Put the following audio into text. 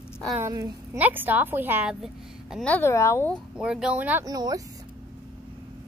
Next off, we have another owl. We're going up north.